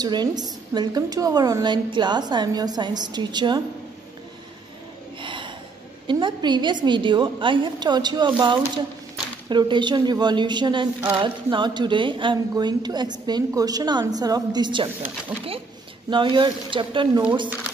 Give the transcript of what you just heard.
Students, welcome to our online class. I am your science teacher. In my previous video, I have taught you about rotation, revolution and earth. Now today I am going to explain question answer of this chapter. Okay. Now your chapter notes.